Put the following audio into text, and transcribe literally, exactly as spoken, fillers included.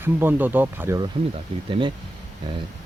한 번 더 더 발효를 합니다. 그렇기 때문에 에,